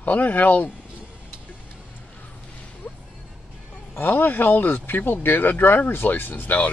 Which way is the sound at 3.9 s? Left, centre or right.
Left.